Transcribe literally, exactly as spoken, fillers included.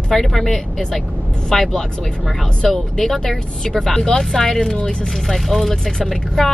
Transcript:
The fire department is like five blocks away from our house, so they got there super fast. We go outside and Ulises is like, oh, it looks like somebody crashed.